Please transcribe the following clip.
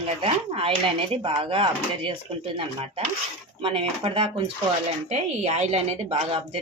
కదా, ఆయిల్ అనేది బాగా అబ్జర్వ్ చేసుకుంటుంది అనమాట. మనం ఎప్పటిదాకా ఉంచుకోవాలంటే ఈ ఆయిల్ అనేది బాగా అబ్జర్వ్.